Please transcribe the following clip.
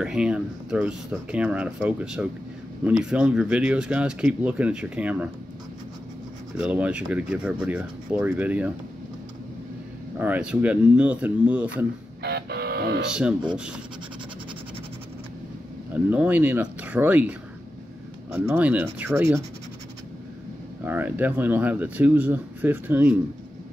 Your hand throws the camera out of focus. So when you film your videos, guys, keep looking at your camera, because otherwise you're going to give everybody a blurry video. All right, so we got nothing muffin on the symbols. A 9 and a 3. A 9 and a 3. All right, definitely don't have the twos. 15.